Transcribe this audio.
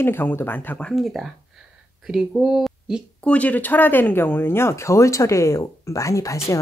경우도 많다고 합니다. 그리고 잎꽂이로 철화되는 경우는요, 겨울철에 많이 발생을.